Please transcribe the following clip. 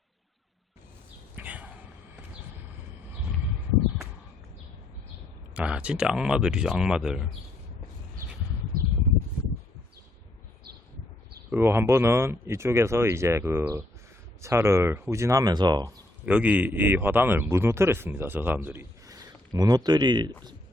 아, 진짜 악마들이죠, 악마들. 그리고 한 번은 이쪽에서 이제 그 차를 후진하면서 여기 이 화단을 무너뜨렸습니다. 저 사람들이 무너뜨리.